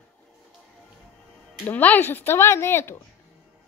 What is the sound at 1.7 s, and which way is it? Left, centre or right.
A woman's voice, left.